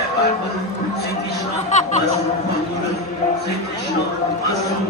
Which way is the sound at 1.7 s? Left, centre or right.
Left.